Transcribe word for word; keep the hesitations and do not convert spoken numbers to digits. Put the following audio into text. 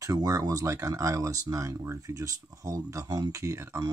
to where it was like on i O S nine, where if you just hold the home key, it unlocks.